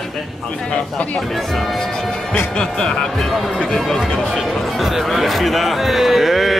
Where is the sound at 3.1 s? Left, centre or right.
Centre.